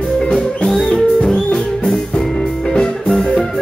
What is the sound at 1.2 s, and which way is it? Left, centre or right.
Music, centre.